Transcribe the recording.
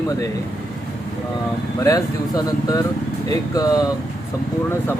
मध्ये बऱ्याच दिवसानंतर एक संपूर्ण सभा.